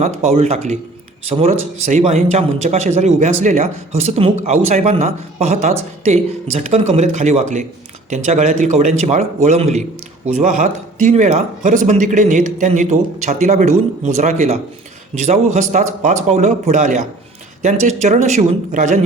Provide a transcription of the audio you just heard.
पाऊल टाकले. समोरच सईबाईंच्या मंचकाशेजारी उभ्या असलेल्या हसतमुख आऊसाहेबांना पाहताच ते झटकन कमरेत खाली वाकले. त्यांच्या गळ्यातील कवड्यांची माळ ओळंबली. उजवा हात तीन वेळा फरसबंदीकडे नेत त्यांनी तो छातीला भिडवून मुजरा केला. जिजाऊ हसताच पाच पावलं पुढं आल्या. त्यांचे चरण शिवून राजांनी.